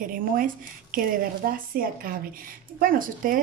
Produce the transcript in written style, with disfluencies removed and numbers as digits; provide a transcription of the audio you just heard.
Queremos es que de verdad se acabe. Bueno, si usted